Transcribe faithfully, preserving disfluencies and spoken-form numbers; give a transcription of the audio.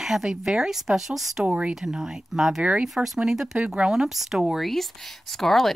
Have a very special story tonight. My very first Winnie the Pooh growing up stories. Scarlett.